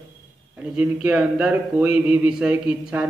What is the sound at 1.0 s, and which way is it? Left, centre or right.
A man's voice, centre.